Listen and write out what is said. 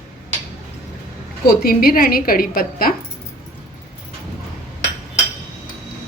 कोथिंबीर आणि कढीपत्ता.